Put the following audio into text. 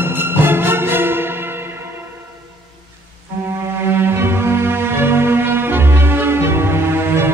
(no speech)